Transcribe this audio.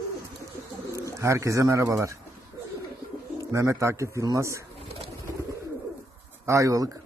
Herkese merhabalar. Mehmet Akif Yılmaz, Ayvalık.